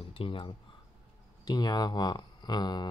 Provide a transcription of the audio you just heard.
电压的话。